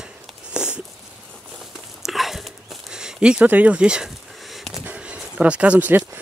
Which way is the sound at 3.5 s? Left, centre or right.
Centre.